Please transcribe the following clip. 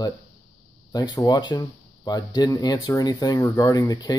But thanks for watching. If I didn't answer anything regarding the